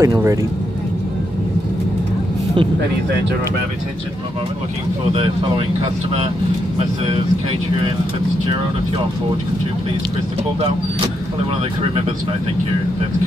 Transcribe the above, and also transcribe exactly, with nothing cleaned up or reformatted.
Already. Ladies and gentlemen, may I have attention for a moment, looking for the following customer, Missus Katrian Fitzgerald. If you're on board, could you please press the call bell? Only one of the crew members know, thank you. That's